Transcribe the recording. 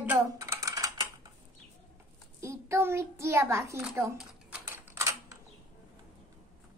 Y Tommy aquí abajito.